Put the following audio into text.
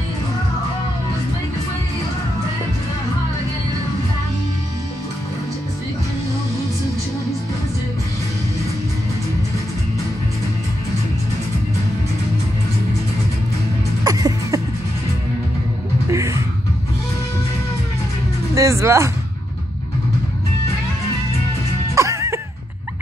This well.